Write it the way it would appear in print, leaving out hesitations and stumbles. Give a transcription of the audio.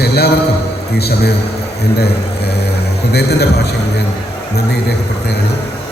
എല്ലാവർക്കും ഈ സമയം എന്റെ ഹൃദയത്തിന്റെ ഭാഷയിൽ ഞാൻ നന്ദി രേഖപ്പെടുത്തുകയാണ്.